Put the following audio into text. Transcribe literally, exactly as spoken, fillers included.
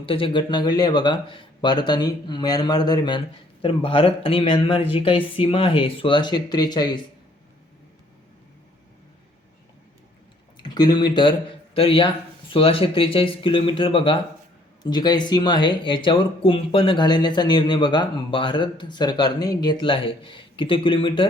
नुकतंच एक घटना घडली आहे बघा भारत आणि म्यानमार दरम्यान. तर भारत आणि म्यानमार जी काही सीमा आहे सोळाशे त्रेचाळीस किलोमीटर, तर या सोळाशे त्रेचाळीस किलोमीटर बघा जी काही सीमा आहे याच्यावर कुंपण घालण्याचा निर्णय बघा भारत सरकारने घेतला आहे. किती किलोमीटर?